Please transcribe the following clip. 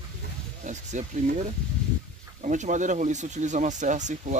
Essa aqui é a primeira. Realmente madeira roliça utilizando a serra circular.